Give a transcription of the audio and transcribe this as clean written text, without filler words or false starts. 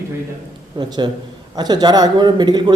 হয়ে যাবে। আচ্ছা আচ্ছা, যারা আগেবার মেডিকেল করে।